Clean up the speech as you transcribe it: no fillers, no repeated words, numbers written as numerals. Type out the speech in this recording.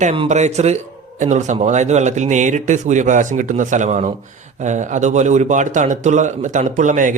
Temperature എന്നുള്ള സംഭവം, അതായത് വെള്ളത്തിൽ നേരിട്ട് സൂര്യപ്രകാശം കിട്ടുന്ന സ്ഥലമാണോ, അതുപോലെ ഒരുപാട് തണുപ്പുള്ള മേഖല.